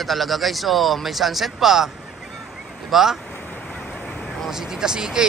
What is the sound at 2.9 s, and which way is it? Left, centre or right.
Speech, centre.